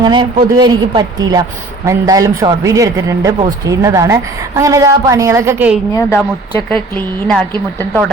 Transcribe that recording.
അങ്ങനെ പൊതുവെ എനിക്ക് പറ്റിയില്ല. എന്തായാലും ഷോർട്ട് വീഡിയോ എടുത്തിട്ടുണ്ട്, പോസ്റ്റ് ചെയ്യുന്നതാണ്. അങ്ങനെ ഇതാ പണികളൊക്കെ കഴിഞ്ഞ് ഇതാ മുറ്റൊക്കെ ക്ലീനാക്കി മുറ്റം.